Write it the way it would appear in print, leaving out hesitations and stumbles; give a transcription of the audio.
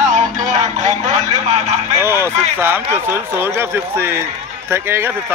ออกตัว ของทันหรือมาทันไม่ โอ้ 13.00 ครับ 14 Track A ครับ